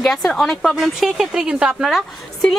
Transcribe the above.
গ্যাসের অনেক প্রবলেম, সেই ক্ষেত্রে কিন্তু আপনারা সিলিং।